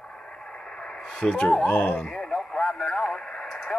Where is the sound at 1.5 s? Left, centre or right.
Left.